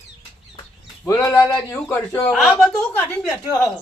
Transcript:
બોલો લાલાજી, શું કરશો હવે? આ બધું કાઢીને બેઠ્યો હો.